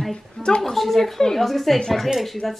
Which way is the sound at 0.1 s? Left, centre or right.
Left.